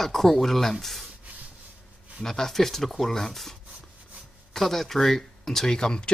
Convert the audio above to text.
A quarter of the length, now about a fifth to the quarter length. Cut that through until you come